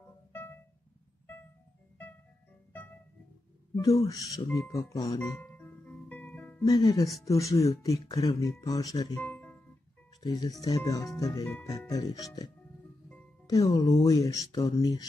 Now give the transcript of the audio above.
Dušu mi pokloni. Mene rastužuju ti krvni požari što iza sebe ostavljaju pepelište, te oluje što ništa.